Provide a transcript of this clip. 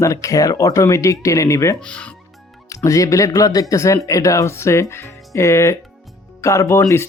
আপনার খ্যার অটোমেটিক টেনে নিবে। যে ব্লেডগুলো দেখতেছেন এটা হচ্ছে কার্বন।